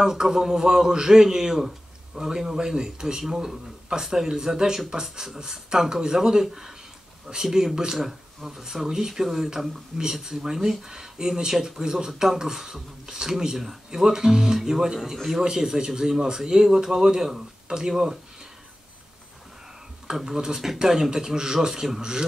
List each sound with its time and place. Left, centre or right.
0.0 s speech: centre
20.2 s speech: centre